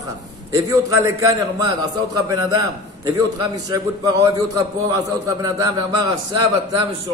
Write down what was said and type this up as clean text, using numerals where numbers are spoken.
הביא אותך לכאן הרמד, עשה אותך בן אדם, הביא אותך משעבוד פרעה, הביא אותך פה, עשה אותך בן אדם, ואמר עכשיו אתה.